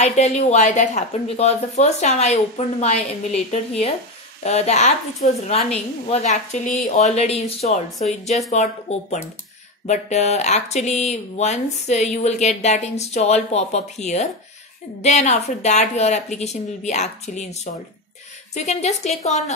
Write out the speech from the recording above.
I tell you why that happened, because the first time I opened my emulator here, the app which was running was actually already installed, so it just got opened. But actually once you will get that install pop-up here, then after that your application will be actually installed. So you can just click on